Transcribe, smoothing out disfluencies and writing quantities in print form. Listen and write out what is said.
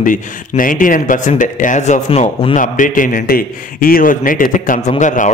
99% as of now ఉన్న update ఏంటంటే ఈ రోజు నైట్ అయితే కన్ఫర్మ్గా రావడం.